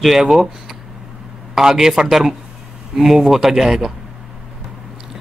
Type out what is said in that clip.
जो है वो आगे फर्दर मूव होता जाएगा।